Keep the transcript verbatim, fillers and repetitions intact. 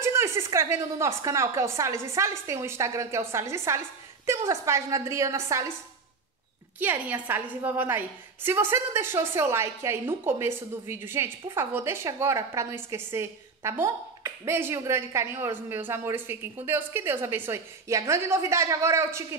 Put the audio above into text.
Continue se inscrevendo no nosso canal, que é o Sales e Sales. Tem o Instagram, que é o Sales e Sales. Temos as páginas Adriana Sales, Kiarinha Sales e Vovó Nair. Se você não deixou seu like aí no começo do vídeo, gente, por favor, deixe agora pra não esquecer, tá bom? Beijinho grande, carinhoso, meus amores, fiquem com Deus, que Deus abençoe. E a grande novidade agora é o TikTok.